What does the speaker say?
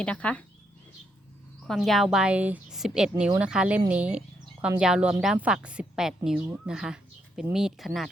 นะคะ ความยาวใบ 11 นิ้วนะคะ เล่มนี้ ความยาวรวมด้ามฝัก 18 นิ้วนะคะ เป็นมีดขนาด